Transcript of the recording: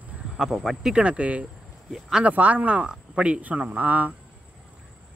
அப்போ வட்டி கணக்கு அந்த ஃபார்முலா படி சொன்னோம்னா.